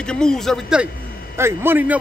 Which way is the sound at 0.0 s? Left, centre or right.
Centre.